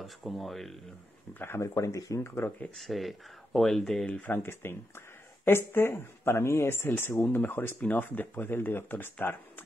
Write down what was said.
Como el Black Hammer 45 creo que es, o el del Frankenstein. Este, para mí, es el segundo mejor spin-off después del de Doctor Star.